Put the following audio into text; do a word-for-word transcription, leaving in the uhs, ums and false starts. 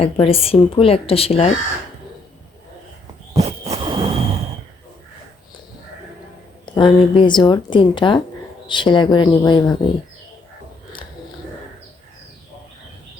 একবারে সিম্পল একটা সেলাই। তো আমি বেজোড় তিনটা সেলাই করে নিব এইভাবেই।